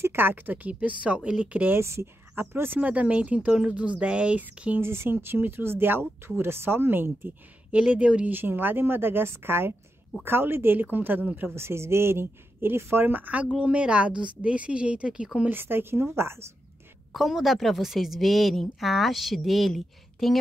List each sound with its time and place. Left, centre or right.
0.0 s speech: right
1.8 s speech: right
2.8 s speech: right
4.7 s speech: right
7.7 s speech: right
8.3 s speech: right
11.3 s speech: right; by 15.2 s centre
15.5 s speech: right
17.1 s a woman's voice: centre